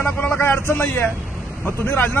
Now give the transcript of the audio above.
कोणाला काही अडचण नाहीये. मग तुम्ही राजीनामा.